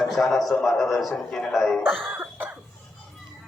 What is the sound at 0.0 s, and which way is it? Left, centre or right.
A man's voice, centre.